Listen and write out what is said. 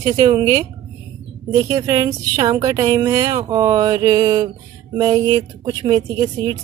अच्छे से होंगे। देखिए फ्रेंड्स, शाम का टाइम है और मैं ये कुछ मेथी के सीड्स।